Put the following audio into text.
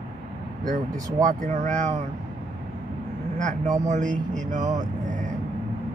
They're just walking around not normally, you know, and